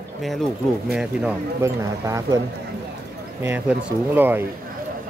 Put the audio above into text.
แม่ลูกลูกแม่พี่น้อง เบิ่งหน้าตาเพิ่น แม่เพิ่นสูง